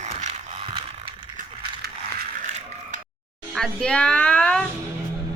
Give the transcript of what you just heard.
आद्या.